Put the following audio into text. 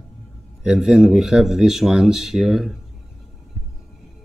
And then we have these ones here.